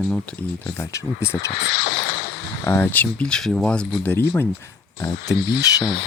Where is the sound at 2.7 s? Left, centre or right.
Left.